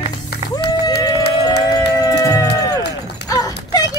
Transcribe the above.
Thank you.